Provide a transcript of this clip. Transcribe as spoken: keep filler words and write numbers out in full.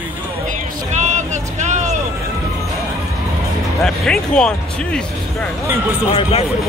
Get your scone, let's go! That pink one, Jesus Christ. All right, back to the